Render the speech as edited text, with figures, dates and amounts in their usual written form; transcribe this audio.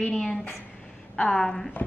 Ingredients.